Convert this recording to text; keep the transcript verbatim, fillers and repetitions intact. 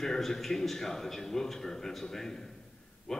Affairs at King's College in Wilkes-Barre, Pennsylvania.